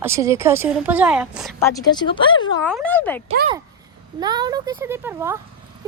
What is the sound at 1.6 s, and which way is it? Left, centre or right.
Speech, centre.